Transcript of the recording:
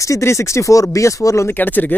63 64 BS4 வந்து கிடைச்சிருக்கு.